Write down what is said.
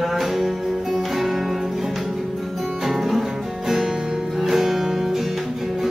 นั้น